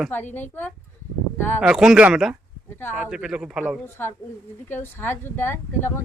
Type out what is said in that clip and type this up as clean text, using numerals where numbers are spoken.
পারি নাই কো। তা কোন গ্রাম এটা? এটা সাহায্য পেলে খুব ভালো হবে। যদি কেউ সাহায্য দেয় তাহলে আমার।